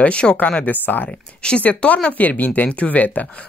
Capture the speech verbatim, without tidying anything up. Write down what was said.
Și o cană de sare și se toarnă fierbinte în chiuvetă.